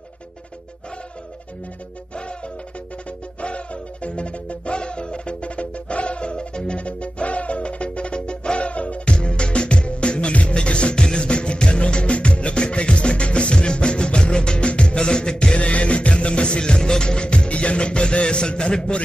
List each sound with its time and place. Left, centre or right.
3.3 s music: left